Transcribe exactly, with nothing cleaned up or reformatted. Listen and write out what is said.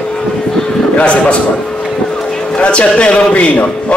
Grazie Pasquale. Grazie a te Don Pino.